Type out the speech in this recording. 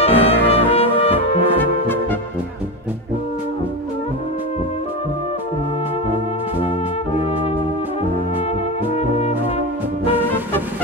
(no speech)